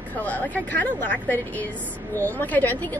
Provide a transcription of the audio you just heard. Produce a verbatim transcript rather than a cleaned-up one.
Color. Like, I kind of like that it is warm. Like, I don't think it